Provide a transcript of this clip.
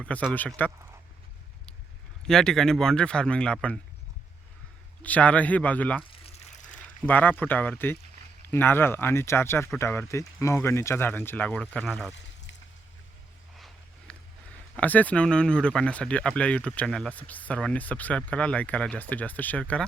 साधू शकतात. या ठिकाणी बाउंड्री फार्मिंगला आपण चारही बाजूला 12 फुटावरती नारळ आणि 4-4 फुटावरती महोगनीच्या झाडांची लागवड करणार आहोत. असेच नवनवीन व्हिडिओ पाहण्यासाठी आपल्या यूट्यूब चॅनलला सर्वांनी सबस्क्राईब करा, लाईक करा, जास्तीत जास्त शेअर करा.